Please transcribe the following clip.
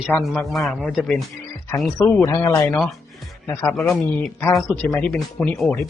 ชั่นมากๆไม่ว่าจะเป็นทั้งสู้ทั้งอะไรเนาะ นะครับ แล้วก็มีภาคล่าสุดใช่ไหมที่เป็นคูนิโอที่